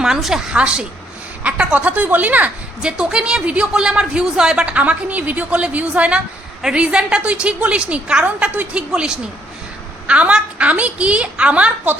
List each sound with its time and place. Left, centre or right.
0.0 s a woman's voice: centre; by 2.5 s right
2.8 s a woman's voice: centre